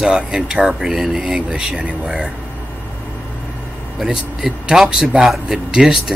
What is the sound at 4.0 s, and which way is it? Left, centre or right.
Speech, centre.